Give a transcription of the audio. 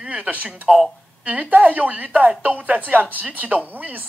月的熏陶，一代又一代都在这样集体的无意识。